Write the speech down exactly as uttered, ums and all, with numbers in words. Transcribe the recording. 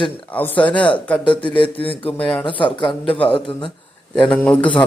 അവസാന ഘട്ടത്തിൽ എത്തി നിൽക്കുമ്പോഴാണ് സർക്കാരിന്റെ ഭാഗത്തുനിന്ന് ജനങ്ങൾക്ക്.